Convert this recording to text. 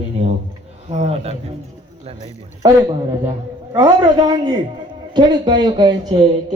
આવો. હા. અરે મહારાજા. કહો પ્રધાનજી. ખેડૂત ભાઈઓ કહે છે કે.